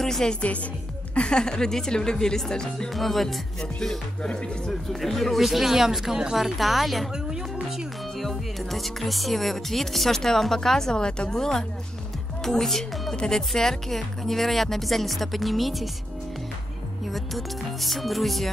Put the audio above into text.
Друзья здесь. Родители влюбились тоже. Мы вот в Вифлеемском квартале. Тут очень красивый вот вид. Все, что я вам показывала, это было. Путь вот этой церкви. Невероятно, обязательно сюда поднимитесь. И вот тут всю Грузию.